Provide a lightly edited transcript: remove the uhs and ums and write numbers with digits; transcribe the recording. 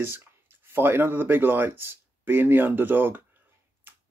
Fighting under the big lights, being the underdog.